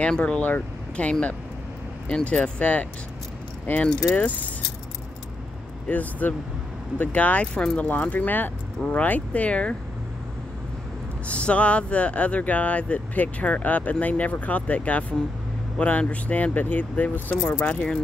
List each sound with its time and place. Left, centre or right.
0.0 s speech: centre
0.4 s speech: left
1.0 s speech: left
5.9 s speech: left
11.2 s speech: centre